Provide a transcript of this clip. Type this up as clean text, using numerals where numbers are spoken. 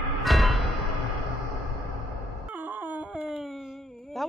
That